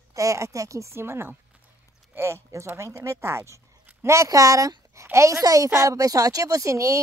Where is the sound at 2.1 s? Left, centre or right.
Right.